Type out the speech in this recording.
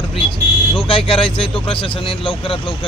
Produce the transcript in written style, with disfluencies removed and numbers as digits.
Bridge जो काय करायचा आहे तो प्रशासनाने लवकरात लवकर.